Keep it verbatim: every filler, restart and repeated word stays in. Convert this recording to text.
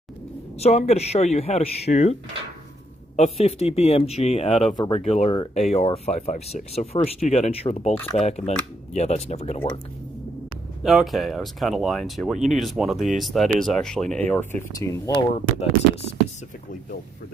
So I'm gonna show you how to shoot a fifty B M G out of a regular A R five five six. So first you gotta ensure the bolt's back, and then, yeah, that's never gonna work. Okay, I was kinda lying to you. What you need is one of these. That is actually an A R fifteen lower, but that's uh, specifically built for this.